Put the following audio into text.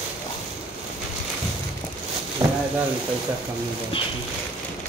जाए दा, पैसा कमी बा।